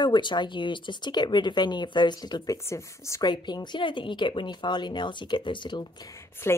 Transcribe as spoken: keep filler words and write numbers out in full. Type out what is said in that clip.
Which I use just to get rid of any of those little bits of scrapings, you know, that you get when you file your nails, you get those little flakes.